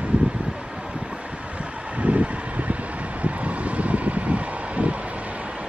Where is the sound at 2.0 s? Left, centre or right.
Right.